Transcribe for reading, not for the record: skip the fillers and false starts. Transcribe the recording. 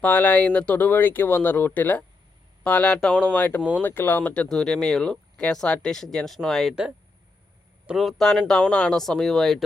പാലായിൽ നിന്ന് തൊടുപുഴയ്ക്ക് പോകുന്ന റൂട്ടിൽ പാലാ ടൗണുമായിട്ട് 3 കിലോമീറ്റർ ദൂരമേ ഉള്ളൂ. KSRTC ജംഗ്ഷനുമായിട്ട് പ്രവിത്താനം ടൗണാണ് സമീപമായിട്ട്.